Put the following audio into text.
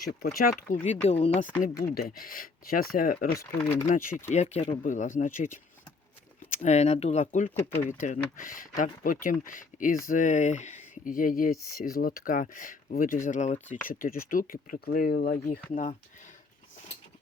Початку відео у нас не буде. Зараз я розповім, значить, як я робила. Значить, надула кульку повітряну, так, потім із яєць, із лотка вирізала оці чотири штуки, приклеїла їх на